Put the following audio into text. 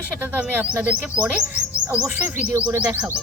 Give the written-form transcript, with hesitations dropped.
সেটা তো আমি আপনাদেরকে পরে অবশ্যই ভিডিও করে দেখাবো।